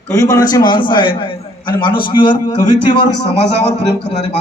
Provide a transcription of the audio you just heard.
कवी मनाचे माणसं आहेत आणि माणुसकीवर, कवितेवर, समाजावर प्रेम करणारे.